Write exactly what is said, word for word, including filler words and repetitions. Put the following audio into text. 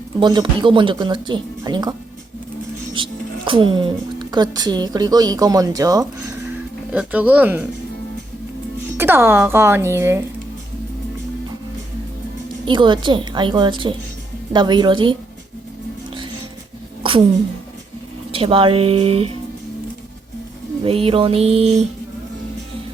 먼저 이거 먼저 끝났지? 아닌가? 쿵. 그렇지. 그리고 이거 먼저. 이쪽은 끼다가 아니네. 이거였지? 아, 이거였지? 나 왜 이러지? 쿵. 제발. 왜 이러니?